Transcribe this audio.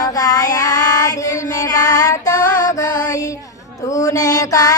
गाया, दिल में बात गई तूने का.